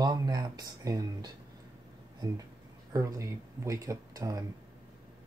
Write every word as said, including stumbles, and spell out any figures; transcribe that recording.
Long naps and and early wake up time.